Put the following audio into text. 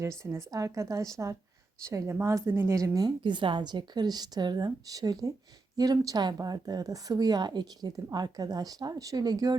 Arkadaşlar. Şöyle malzemelerimi güzelce karıştırdım. Şöyle yarım çay bardağı da sıvı yağ ekledim arkadaşlar. Şöyle.